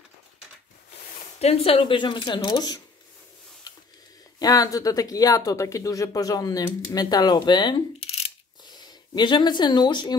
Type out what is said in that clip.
W tym celu bierzemy sobie nóż. Ja to taki duży, porządny, metalowy. Bierzemy sobie nóż i